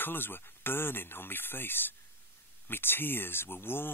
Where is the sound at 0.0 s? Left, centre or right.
Left.